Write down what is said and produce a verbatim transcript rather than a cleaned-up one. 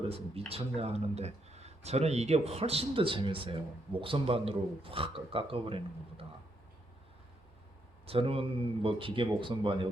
그래서 미쳤냐 하는데 저는 이게 훨씬 더 재밌어요. 목선반으로 확 깎아버리는 것보다. 저는 뭐 기계 목선반이.